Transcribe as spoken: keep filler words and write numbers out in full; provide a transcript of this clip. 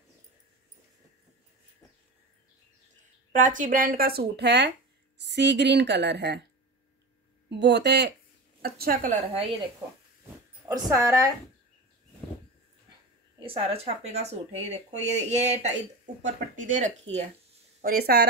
Prachi brand का suit है, सी green colour है, बहुत ही अच्छा कलर है ये देखो। और सारा ये सारा छापे का सूट है, ये देखो, ये ये ऊपर पट्टी दे रखी है और ये सारा।